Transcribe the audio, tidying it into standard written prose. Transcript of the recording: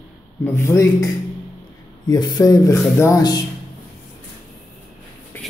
מבריק, יפה וחדש.